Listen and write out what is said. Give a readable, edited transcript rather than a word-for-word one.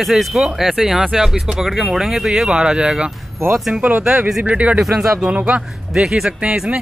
ऐसे इसको ऐसे यहाँ से आप इसको पकड़ के मोड़ेंगे तो ये बाहर आ जाएगा। बहुत सिंपल होता है। विजिबिलिटी का डिफरेंस आप दोनों का देख ही सकते हैं इसमें।